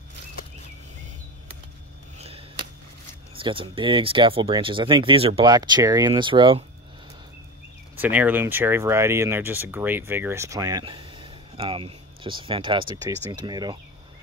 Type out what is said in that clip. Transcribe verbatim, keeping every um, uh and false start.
It's got some big scaffold branches. I think these are black cherry in this row. It's an heirloom cherry variety, and they're just a great vigorous plant. Um, just a fantastic tasting tomato.